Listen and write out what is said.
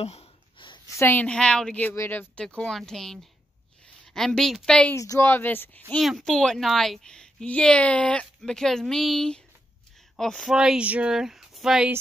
Saying how to get rid of the quarantine and beat FaZe Jarvis in Fortnite. Yeah, because me or Fraser, FaZe.